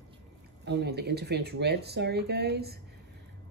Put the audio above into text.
Oh no, the Interference Red, sorry guys.